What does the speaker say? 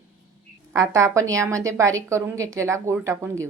आता आपण यामध्ये बारीक करून घेतलेला गूळ टाकून घेऊ.